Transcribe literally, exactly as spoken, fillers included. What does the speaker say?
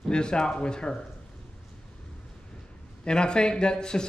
this out with her. And I think that society